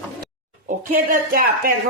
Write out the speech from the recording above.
โอเคเด้อจ้าแป้ง